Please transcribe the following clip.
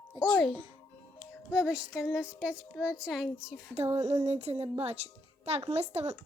Ой, вибачте, в нас 5%. Да, вони це не бачать. Так, ми ставимо.